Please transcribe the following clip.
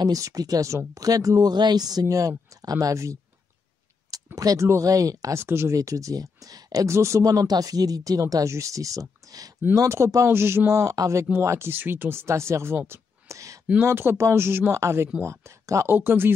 À mes supplications. Prête l'oreille, Seigneur, à ma vie. Prête l'oreille à ce que je vais te dire. Exauce-moi dans ta fidélité, dans ta justice. N'entre pas en jugement avec moi qui suis ta servante. N'entre pas en jugement avec moi, car aucun vivant